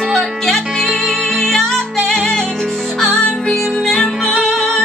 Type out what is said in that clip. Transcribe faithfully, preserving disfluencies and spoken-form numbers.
Forget me, I beg. I remember.